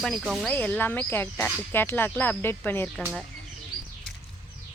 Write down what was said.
பண்ணிக்கோங்க. எல்லாமே கேட்லாகில் அப்டேட் பண்ணியிருக்காங்க.